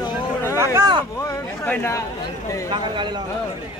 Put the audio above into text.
काका.